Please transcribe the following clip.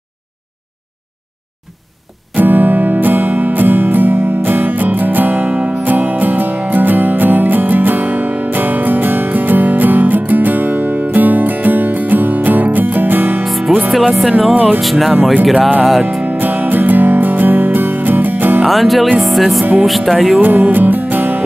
Spustila se noć na moj grad, anđeli se spuštaju.